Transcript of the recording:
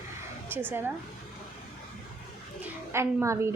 చూసారా? అండ్ మా వీడియో.